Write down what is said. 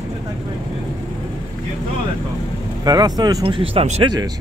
Że tak będzie. Pierdolę to. Teraz to już musisz tam siedzieć.